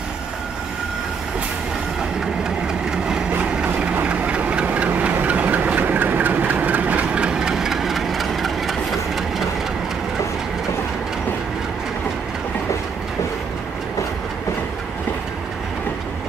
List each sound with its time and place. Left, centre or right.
2.9 s vehicle: centre
3.3 s engine: right; by 9.5 s centre